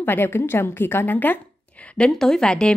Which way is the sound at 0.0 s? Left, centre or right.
Left.